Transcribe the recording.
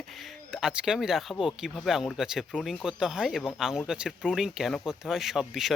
আজকে আমি দেখাবো কিভাবে আঙুর গাছের প্রুনিং করতে হয় এবং আঙুর গাছের প্রুনিং কেন করতে হয় সব বিষয়।